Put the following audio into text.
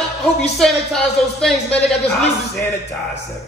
I hope you sanitize those things, man. They got this new. I sanitize them.